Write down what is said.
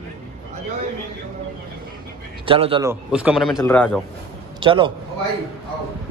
चलो चलो उस कमरे में चल रहा है, आ जाओ। चलो। भाई आओ।